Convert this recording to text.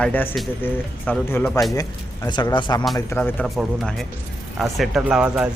Idea असते ते चालू ठेवलं पाहिजे. आणि सगळा सामान इतरा वितरा पडून आहे. आज सेटर लावा जायचं.